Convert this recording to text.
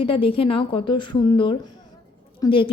এটা দেখে নাও কত সুন্দর।